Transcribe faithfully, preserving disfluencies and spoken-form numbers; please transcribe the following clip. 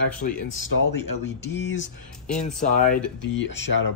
Actually install the L E Ds inside the shadow.